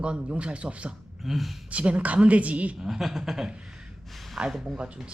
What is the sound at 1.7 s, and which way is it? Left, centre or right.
A woman's voice, right.